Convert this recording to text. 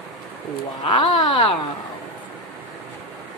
Wow.